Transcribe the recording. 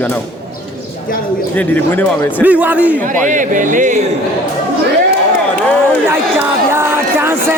ပြန်တော့ဒီကွင်းထဲမှာပဲ မိသွားပြီ ဘယ်လေး ရိုက်ကြဗျာတန်းဆဲ။